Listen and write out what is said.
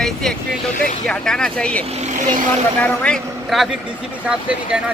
ऐसे एक्सीडेंट होते हैं, ये हटाना चाहिए। फिर एक बार बता रहा हूँ मैं, ट्रैफिक डीसीपी साहब से भी कहना।